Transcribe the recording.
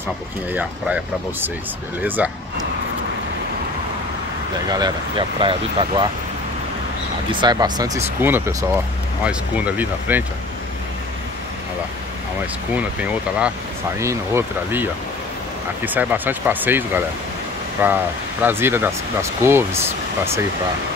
Um pouquinho aí a praia pra vocês, beleza? E aí, galera, aqui é a praia do Itaguá. Aqui sai bastante escuna, pessoal, ó. Uma escuna ali na frente, ó. Olha lá, uma escuna, tem outra lá saindo, outra ali, ó. Aqui sai bastante passeios, galera. Pra Ilha das Couves, passeio pra